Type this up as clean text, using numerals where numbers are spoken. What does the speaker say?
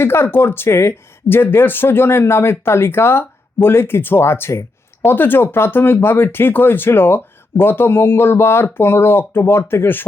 স্বীকার করছে যে 150 জনের নামের তালিকা বলে কিছু আছে। অথচ প্রাথমিকভাবে ঠিক হয়েছিল গত মঙ্গলবার 15 অক্টোবর থেকে।